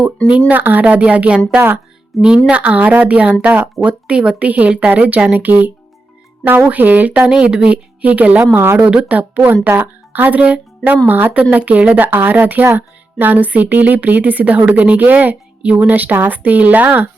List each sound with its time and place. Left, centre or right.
0.3 s speech: right
2.1 s speech: centre
2.5 s speech: right
7.3 s speech: centre
8.5 s speech: right
9.0 s speech: right